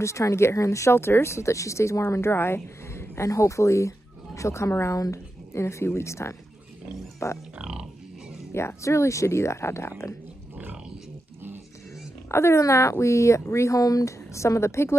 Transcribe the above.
Just trying to get her in the shelter so that she stays warm and dry, and hopefully she'll come around in a few weeks' time. But yeah, it's really shitty that had to happen. Other than that, we rehomed some of the piglets.